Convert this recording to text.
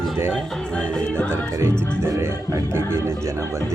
ಇದೆ. ಎಲ್ಲ ತರಕಾರಿ ಹೆಚ್ಚುತ್ತಿದ್ದಾರೆ. ಅಡುಗೆಗೆ ಇನ್ನೂ ಜನ ಬಂದು.